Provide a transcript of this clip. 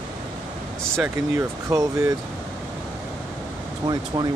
Second year of COVID, 2021.